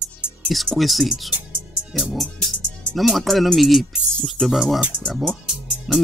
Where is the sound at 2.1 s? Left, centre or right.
Centre.